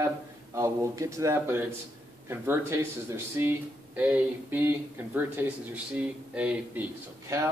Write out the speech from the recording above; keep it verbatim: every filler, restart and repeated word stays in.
Uh, we'll get to that, but it's convertase is their C A B, convertase is your C A B. So C A B.